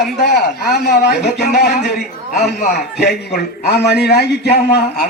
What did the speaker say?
ஆமா, எதை தந்தாலும் சரி. ஆமா, வாங்கிக் கொள். ஆமா, நீ வாங்கிக்காமா.